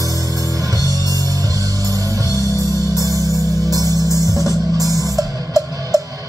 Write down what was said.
(no speech)